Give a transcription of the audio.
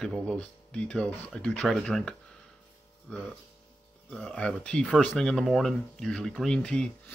Give all those details. I do try to drink I have a tea first thing in the morning, usually green tea.